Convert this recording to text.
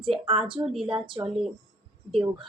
যে আজও লীলা চলে দেওঘরে।